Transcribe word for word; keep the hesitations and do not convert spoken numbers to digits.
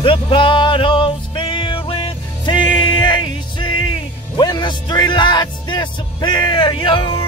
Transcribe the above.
The potholes filled with T H C. When the streetlights disappear, you're